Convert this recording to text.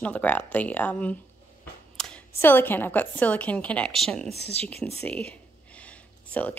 Not the grout, the silicone. I've got silicone connections, as you can see. Silicone.